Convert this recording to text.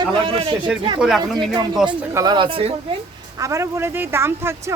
কালারগুলো শেষের ভিতরে এখনো মিনিমাম 10টা কালার আছে। আবারও বলে দিই, দাম থাকছে।